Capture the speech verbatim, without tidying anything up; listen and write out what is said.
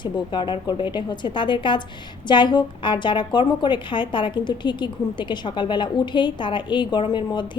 বউকে অর্ডার করবে, এটা হচ্ছে তাদের কাজ। যাই হোক, আর যারা কর্ম করে খায় তারা কিন্তু ঠিকই ঘুম থেকে সকালবেলা উঠেই তারা এই গরমের মধ্যে।